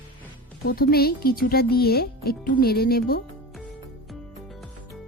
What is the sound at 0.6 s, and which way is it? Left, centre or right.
Speech, left.